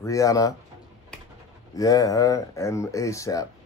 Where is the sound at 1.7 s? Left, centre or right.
Centre.